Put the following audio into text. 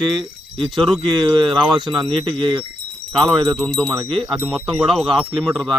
ఈ చెరువుకి రావాల్సిన నీటికి కాలువ ఏదైతే ఉందో మనకి అది మొత్తం కూడా ఒక హాఫ్ కిలోమీటర్ దాకా.